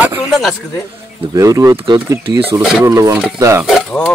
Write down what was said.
தான் கசக்குது. இந்த வெறுவத்துக்கு அதுக்கு டீ சுட சுட உள்ள போனதுக்கு தான்.